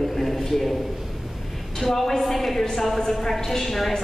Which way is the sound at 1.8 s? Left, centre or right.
Centre.